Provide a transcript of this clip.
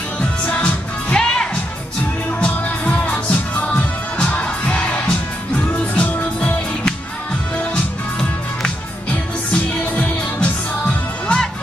Good time. Yeah! Do you wanna have some fun? Who's gonna make it happen? In the sea and in the sun. What?